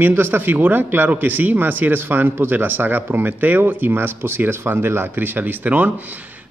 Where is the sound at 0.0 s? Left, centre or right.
Right.